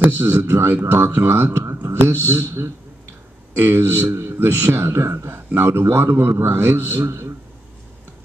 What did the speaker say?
This is a dried parking lot. This is the shed. Now the water will rise.